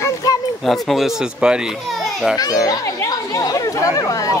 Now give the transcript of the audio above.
That's Melissa's buddy back there. There's another one.